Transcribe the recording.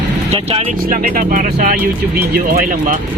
Cha-challenge lang kita para sa YouTube video, okay lang ba?